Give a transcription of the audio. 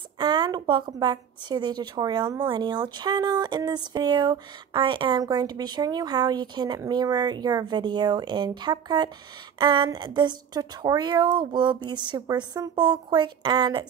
And welcome back to the Tutorial Millennial channel. In this video, I am going to be showing you how you can mirror your video in CapCut, and this tutorial will be super simple, quick, and